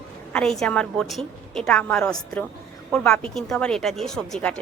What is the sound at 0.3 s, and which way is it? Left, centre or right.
A woman's voice, centre.